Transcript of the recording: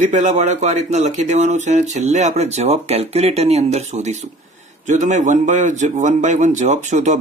પહેલા બાળકો, આ રીતના લખી દેવાનું છે અને છેલ્લે આપણે જવાબ કેલ્ક્યુલેટરની અંદર શોધીશું. જો તમે one by one જવાબ શોધવા.